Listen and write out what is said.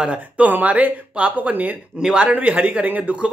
तो हमारे पापों को निवारण भी हरि करेंगे, दुखों।